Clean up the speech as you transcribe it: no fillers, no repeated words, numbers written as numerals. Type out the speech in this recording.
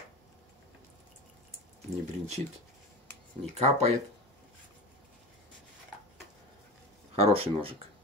Не бренчит, не капает. Хороший ножик.